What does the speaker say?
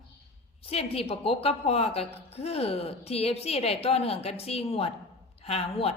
เส้นที่ประกบกับพ่อก็คือ TFC ได้ต่อเนื่องกัน4งวด5งวด